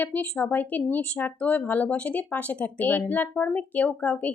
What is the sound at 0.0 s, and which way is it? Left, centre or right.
Speech, left.